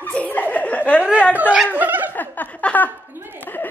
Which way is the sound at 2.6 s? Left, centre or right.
Left.